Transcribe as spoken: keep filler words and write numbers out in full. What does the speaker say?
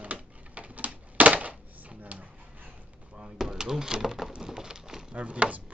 Snap. Finally got it open. Everything's